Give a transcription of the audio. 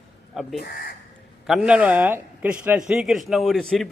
அப்படி கண்ணன் கிருஷ்ணன் ஸ்ரீகிருஷ்ணன் ஒரு சிரிப்பு.